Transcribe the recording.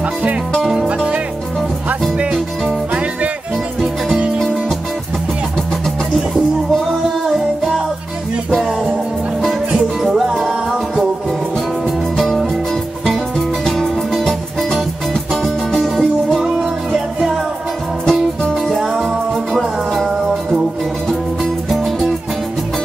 Aste, aste, aste, smile be. If you wanna hang out, you better take her out, cocaine. If you wanna get down, down the ground, cocaine.